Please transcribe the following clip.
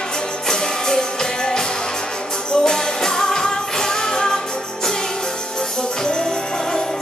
Can take it there. When I'm searching for good.